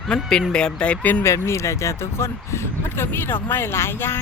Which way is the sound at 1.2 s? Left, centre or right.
Left.